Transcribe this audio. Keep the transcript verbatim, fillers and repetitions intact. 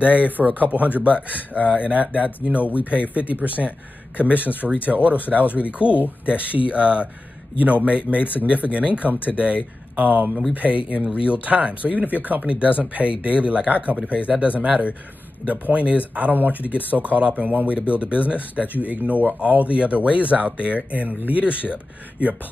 Day for a couple hundred bucks. Uh, and that, that, you know, we pay fifty percent commissions for retail order. So that was really cool that she, uh, you know, made, made significant income today. Um, and we pay in real time. So even if your company doesn't pay daily like our company pays, that doesn't matter. The point is, I don't want you to get so caught up in one way to build a business that you ignore all the other ways out there. And leadership, your